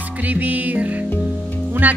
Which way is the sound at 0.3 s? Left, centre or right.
Right.